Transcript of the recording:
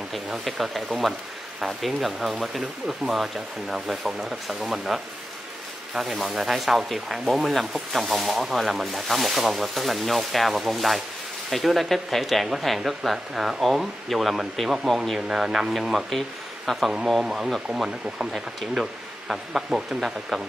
Thiện hơn cái cơ thể của mình và tiến gần hơn với cái ước mơ trở thành người phụ nữ thật sự của mình nữa. Đó thì mọi người thấy sau chỉ khoảng 45 phút trong phòng mổ thôi là mình đã có một cái vòng ngực rất là nhô cao và vung đầy. Thì trước đây cái thể trạng của hàng rất là ốm, dù là mình tiêm hormone nhiều năm nhưng mà cái phần mô mỡ ngực của mình nó cũng không thể phát triển được, và bắt buộc chúng ta phải cần.